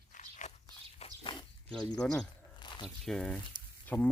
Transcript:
제가 이거는 이렇게.